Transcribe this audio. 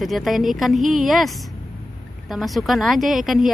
Ternyata ini ikan hias. Kita masukkan aja ya ikan hias.